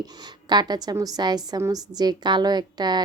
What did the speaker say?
কাঁটা চামচ, চায়ের চামচ যে কালো একটা